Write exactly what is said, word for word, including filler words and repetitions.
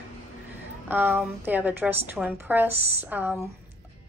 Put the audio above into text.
Um, they have a Dress to Impress. Um,